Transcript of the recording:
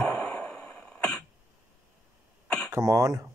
Come on.